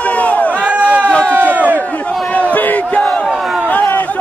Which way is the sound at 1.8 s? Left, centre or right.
Centre.